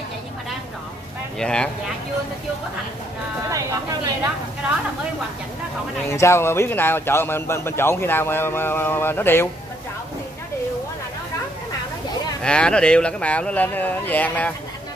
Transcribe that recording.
Vậy nhưng mà đang trộn. Vậy hả? Dạ chưa có thành, còn cái kia đó, cái đó là mới hoàn chỉnh đó, còn cái này sao mà biết cái nào mà trộn mình trộn khi nào mà nó đều? Mình trộn thì nó đều là nó đó, cái màu nó vậy đó. À, nó đều là cái màu nó lên nó vàng nè.